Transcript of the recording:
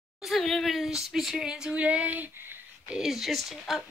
What's up, everybody? This is Speedster, and today is just an